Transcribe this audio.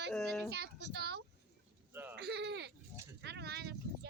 50 котов? Да. Нормально.